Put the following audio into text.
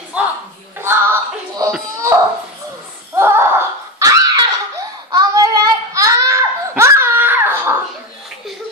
Oh my God. Ah! Ah!